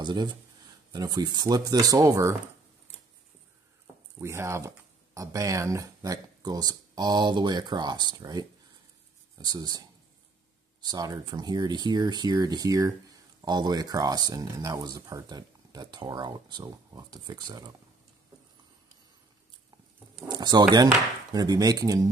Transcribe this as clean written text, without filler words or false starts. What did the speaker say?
Positive. Then if we flip this over, we have a band that goes all the way across, right? This is soldered from here to here, here to here, all the way across, and that was the part that tore out, so we'll have to fix that up. So again, I'm going to be making a